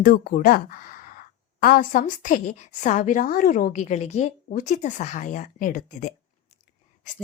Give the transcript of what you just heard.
ಕೂಡ ಆ ಸಂಸ್ಥೆ ಸಾವಿರಾರು ರೋಗಿಗಳಿಗೆ ಉಚಿತ ಸಹಾಯ ನೀಡುತ್ತಿದೆ.